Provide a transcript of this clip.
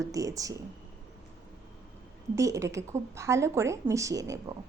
দিয়েছি। দিয়ে এটাকে খুব ভালো করে মিশিয়ে নেব।